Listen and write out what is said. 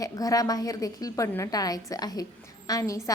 घराबाहेर देखील पडणं टाळायचं आहे. आणि.